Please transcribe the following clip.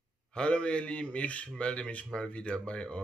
Hallo ihr Lieben, ich melde mich mal wieder bei euch.